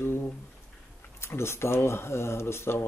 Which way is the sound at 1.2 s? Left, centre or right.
Left.